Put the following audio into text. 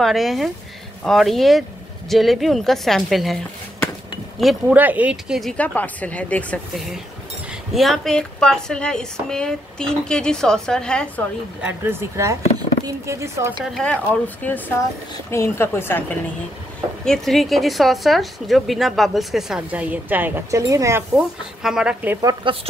पा रहे हैं। और ये जलेबी उनका सैंपल है। ये पूरा 8 kg का पार्सल है, देख सकते हैं। यहाँ पे एक पार्सल है, इसमें 3 kg saucer है, सॉरी एड्रेस दिख रहा है, 3 kg saucer है और उसके साथ नहीं, इनका कोई सैंपल नहीं है। ये 3 kg saucer जो बिना बबल्स के साथ जाएगा। चलिए मैं आपको हमारा क्ले पॉट का।